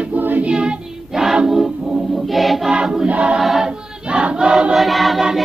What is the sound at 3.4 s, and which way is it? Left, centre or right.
Choir, centre.